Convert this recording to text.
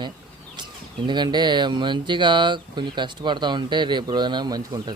ఎందుకంటే మంచిగా కొంచెం కష్టపడతా ఉంటే రేపు రోజున మంచిగా ఉంటుంది.